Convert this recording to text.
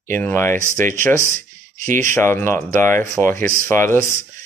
in my statutes, he shall not die for his father's.